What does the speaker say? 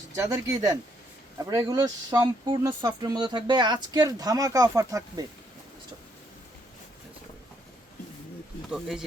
যাদেরকেই দেন। তারপরে এগুলো সম্পূর্ণ সফটের মধ্যে থাকবে। আজকের ধামাকা অফার থাকবে। তো এই যে।